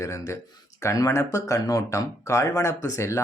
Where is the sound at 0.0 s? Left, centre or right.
Left.